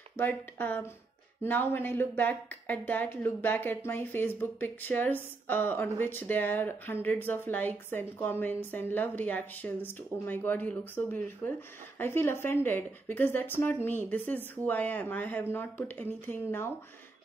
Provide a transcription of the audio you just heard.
But now when I look back at that, look back at my Facebook pictures on which there are hundreds of likes and comments and love reactions to, oh my god, you look so beautiful, I feel offended because that's not me. This is who I am. I have not put anything now.